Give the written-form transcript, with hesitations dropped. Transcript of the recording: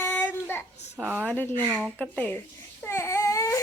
സാരല്ല, നോക്കട്ടെ.